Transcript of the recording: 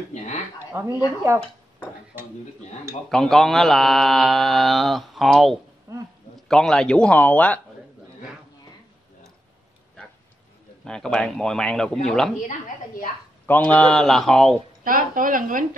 Nhã. Còn miếng bún vô. Còn con á là Hồ. Con là Vũ Hồ á. Nè các bạn, mồi màng đâu cũng nhiều lắm. Con là Hồ. Tôi là Nguyễn.